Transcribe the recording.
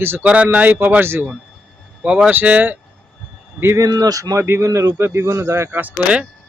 কিছু করার নাই, প্রবাস জীবন। প্রবাসে বিভিন্ন সময় বিভিন্ন রূপে বিভিন্ন জায়গায় কাজ করে।